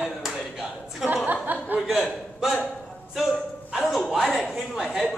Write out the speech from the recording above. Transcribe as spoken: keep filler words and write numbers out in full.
And the lady got it. So we're good. But, so, I don't know why that came to my head.